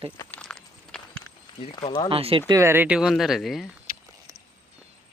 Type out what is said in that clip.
ఇది కొలాలు. ఆ చెట్టు వెరైటీగా ఉంది అది.